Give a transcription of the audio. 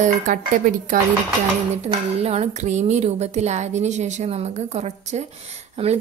കട്ട പിടിക്കാതിരിക്കാൻ. എന്നിട്ട് നല്ലോണം ക്രീമി രൂപത്തിലായതിനു ശേഷം നമുക്ക് കുറച്ച് നമ്മൾ